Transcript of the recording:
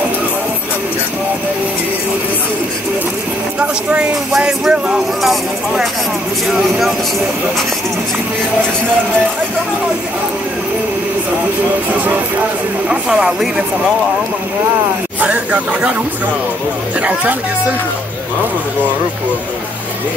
Go stream Way Real on all music platforms. I'm talking about leaving tomorrow. Oh my God. I got home and I was trying to get Central. I'm gonna go on her for a minute.